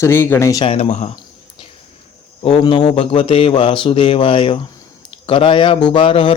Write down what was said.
श्री गणेशाय नमः. ओम नमो भगवते वासुदेवाय. कराया भुभार.